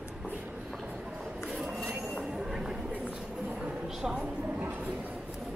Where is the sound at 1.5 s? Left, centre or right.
Centre.